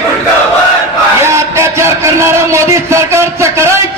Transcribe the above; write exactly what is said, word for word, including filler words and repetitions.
या अत्याचार करणाऱ्या मोदी सरकारचं करायचं.